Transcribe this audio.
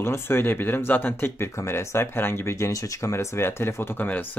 Olduğunu söyleyebilirim. Zaten tek bir kameraya sahip. Herhangi bir geniş açı kamerası veya telefoto kamerası.